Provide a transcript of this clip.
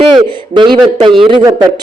தெய்வத்தை இறுக பற்றி.